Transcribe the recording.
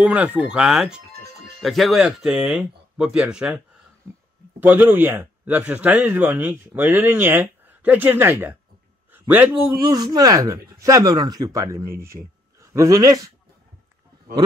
Gówna słuchać, takiego jak ty, po pierwsze. Po drugie, zaprzestaniesz dzwonić, bo jeżeli nie, to ja cię znajdę. Bo ja dwóch już znalazłem. Same rączki wpadli mnie dzisiaj. Rozumiesz?